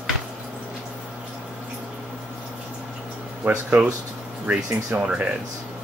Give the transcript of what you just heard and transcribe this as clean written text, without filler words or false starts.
West Coast Racing cylinder heads.